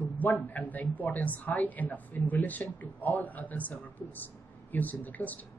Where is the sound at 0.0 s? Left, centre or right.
Left.